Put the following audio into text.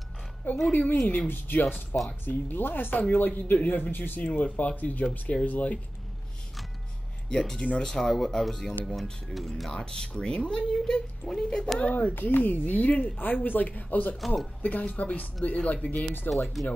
What do you mean it was just Foxy? Last time you're like, haven't you seen what Foxy's jump scare is like? Yeah, did you notice how I was the only one to not scream when he did that? Oh, jeez. You didn't. I was like, oh, the guy's probably, like, the game's still, like, you know,